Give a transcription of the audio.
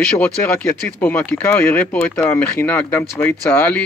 מי שרוצה רק יציץ פה מהכיכר, יראה פה את המכינה הקדם צבאית צה"לי.